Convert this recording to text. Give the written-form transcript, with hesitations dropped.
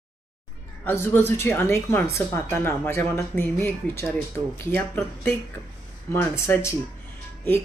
आजूबाजूची अनेक माणसं पाहताना माझ्या मनात नेहमी एक विचार येतो की या प्रत्येक माणसाची एक.